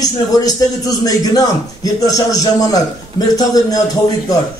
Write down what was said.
Հիշում եմ, որ այստեղից ուզում էի գնամ, երկրաշարժի ժամանակ, մեր թաղը մի հատ հովիկ կար։